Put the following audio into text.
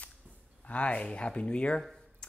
Hi, Happy New Year.